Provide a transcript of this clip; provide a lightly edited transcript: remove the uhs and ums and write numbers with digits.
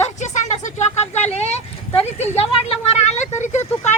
घरचे संडास चॉकअप झाले तरी ते एवढलं वर आलं तरी ते तू.